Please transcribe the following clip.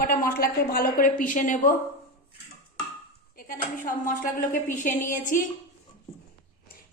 কটা মশলাকে ভালো করে পিষে নেব। এখানে আমি সব মশলাগুলোকে পিষে নিয়েছি।